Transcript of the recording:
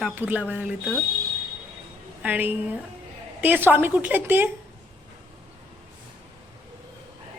कापूर लावायला लागले तर. आणि ते स्वामी कुठले आहेत ते?